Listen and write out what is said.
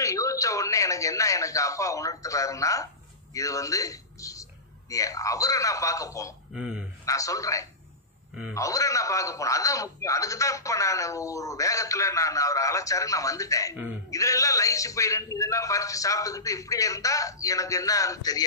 யோசிச்ச உடனே எனக்கு என்ன, எனக்கு அப்பா உணர்த்துறாருன்னா, இது வந்து நீ அவரை நான் பார்க்க போகணும். நான் சொல்றேன், அவரை நான் பார்க்க போகணும், அதான் முக்கியம். அதுக்குதான் இப்ப நான் ஒரு வேகத்துல நான் அவரை அழைச்சாரு, நான் வந்துட்டேன். இதெல்லாம் லைச்சு போயிருந்து இதெல்லாம் பறிச்சு சாப்பிட்டுக்கிட்டு இப்படியே இருந்தா எனக்கு என்ன தெரியாது.